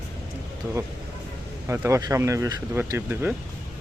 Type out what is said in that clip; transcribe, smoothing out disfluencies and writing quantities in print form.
তো হয়তো আবার সামনে বৃহস্পতিবার ট্রিপ দেবে।